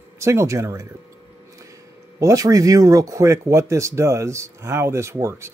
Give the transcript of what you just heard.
signal generator. Well, let's review real quick what this does, how this works.